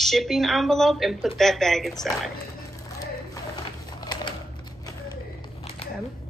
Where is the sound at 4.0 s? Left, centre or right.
Centre.